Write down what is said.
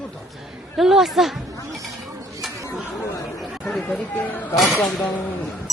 놀러 왔어. 감사합니다.